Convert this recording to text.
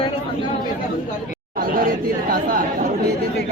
पालघर येथील कासा, चारोटी येथील.